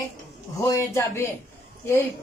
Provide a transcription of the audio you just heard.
হয়ে যাবে। এই।